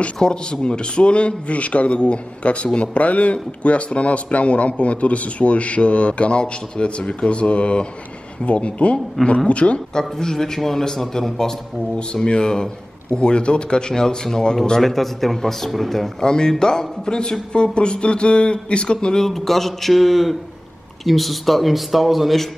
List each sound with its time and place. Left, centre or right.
0.2 s a man's voice: left
9.2 s speech: centre
9.5 s a man's voice: left
9.9 s a man's voice: centre
12.3 s speech: left
14.8 s a man's voice: centre
16.2 s a man's voice: left
19.1 s a man's voice: centre